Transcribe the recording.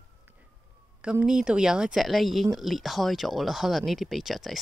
咁呢度有一隻呢已經裂開咗啦，可能呢啲俾雀仔。